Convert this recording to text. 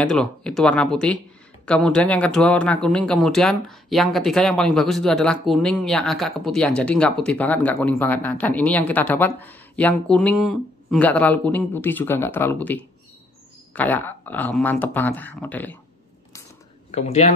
Itu loh, itu warna putih. Kemudian yang kedua warna kuning, kemudian yang ketiga yang paling bagus itu adalah kuning yang agak keputihan. Jadi nggak putih banget, nggak kuning banget. Nah, dan ini yang kita dapat yang kuning nggak terlalu kuning, putih juga nggak terlalu putih. Kayak mantep banget modelnya. Kemudian.